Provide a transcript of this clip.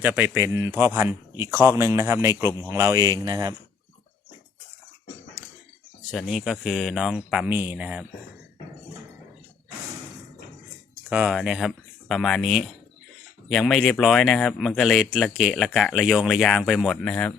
จะไปเป็นพ่อพันธุ์อีกคอกหนึ่งนะครับ ในกลุ่มของเราเองนะครับ ส่วนนี้ก็คือน้องปามี่นะครับ ก็เนี่ยครับประมาณนี้ ยังไม่เรียบร้อยนะครับ มันก็เลยละเกะละกะระโยงระยางไปหมดนะครับ